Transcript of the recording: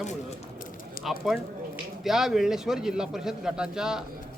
त्यामुळं आपण त्या वेळणेश्वर जिल्हा परिषद गटाच्या.